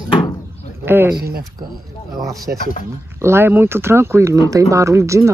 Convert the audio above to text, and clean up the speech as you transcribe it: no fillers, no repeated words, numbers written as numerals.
É. Cima fica o acesso ruim. Lá é muito tranquilo, não tem barulho de nada.